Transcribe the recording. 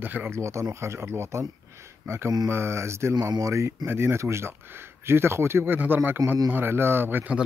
داخل أرض الوطن وخارج أرض الوطن. معكم عز الدين المعموري، مدينة وجده. جيت اخوتي بغيت نهضر معكم هذا النهار على بغيت نهضر.